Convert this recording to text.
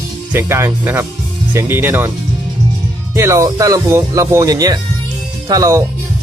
เสียงกลางนะครับ เสียงดีแน่นอน เนี่ยเราถ้าลำโพงอย่างเงี้ย ถ้าเรา